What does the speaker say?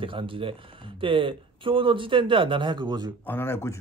て感じで、で、今日の時点では750。あ、750。